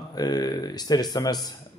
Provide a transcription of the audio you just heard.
İster istemez.